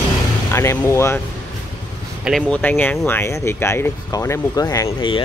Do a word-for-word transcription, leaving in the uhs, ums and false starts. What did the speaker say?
Anh em mua anh em mua tay ngang ở ngoài thì kệ đi, còn anh em mua cửa hàng thì.